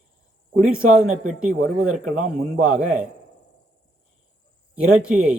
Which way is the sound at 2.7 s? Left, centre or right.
Centre.